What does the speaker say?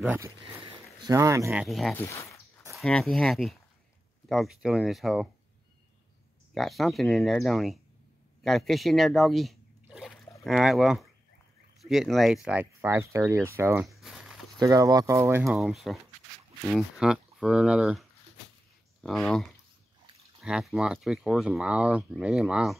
Dropped it. So I'm happy, happy, happy, happy. Dog's still in his hole. Got something in there, don't he? Got a fish in there, doggy? All right, well, it's getting late. It's like 5:30 or so. Still got to walk all the way home, so hunt for another, I don't know, half a mile, three quarters of a mile, maybe a mile.